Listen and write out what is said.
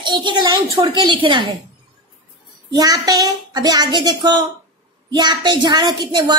एक एक लाइन छोड़ के लिखना है। यहाँ पे अभी आगे देखो, यहाँ पे झाड़ है कितने?